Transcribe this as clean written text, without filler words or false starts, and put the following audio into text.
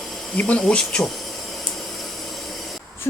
2분 50초.